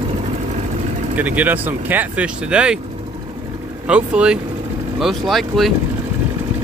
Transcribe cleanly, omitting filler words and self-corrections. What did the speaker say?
Gonna get us some catfish today. Hopefully, most likely.